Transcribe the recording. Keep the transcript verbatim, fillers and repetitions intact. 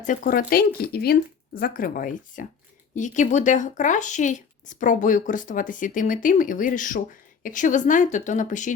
Це коротенький, і він закривається. Який буде кращий, спробую користуватися і тим, і тим, і вирішу. Якщо ви знаєте, то напишіть.